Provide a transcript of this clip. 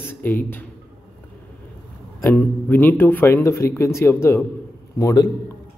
8, and we need to find the frequency of the modal.